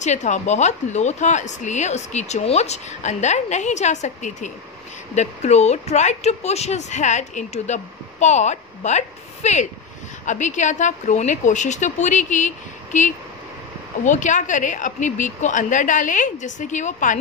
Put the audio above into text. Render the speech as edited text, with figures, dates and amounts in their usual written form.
था, बहुत लो था, इसलिए उसकी चोंच अंदर नहीं जा सकती थी। The crow tried to push his head into the pot but failed. अभी क्या था, क्रो ने कोशिश तो पूरी की कि वो क्या करे, अपनी बीक को अंदर डाले जिससे कि वो पानी।